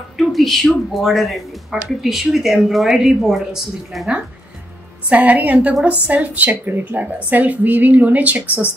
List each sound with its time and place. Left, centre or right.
0.2 s speech: centre
5.1 s a woman's voice: right